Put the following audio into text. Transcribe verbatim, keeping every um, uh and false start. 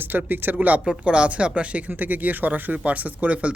পিকচারগুলো upload করা আছে, আপনারা সেখান থেকে গিয়ে সরাসরি পারচেস করে ফেলতে।